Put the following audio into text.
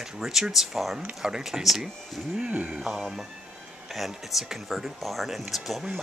At Richard's Farm out in Casey. And it's a converted barn, and it's blowing my